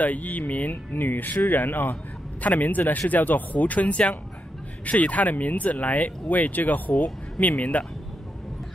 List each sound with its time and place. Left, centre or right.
0.0 s speech: left